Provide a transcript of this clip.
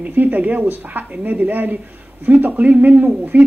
في تجاوز في حق النادي الأهلي وفي تقليل منه وفي.